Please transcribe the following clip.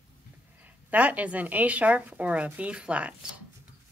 That is an A sharp or a B flat.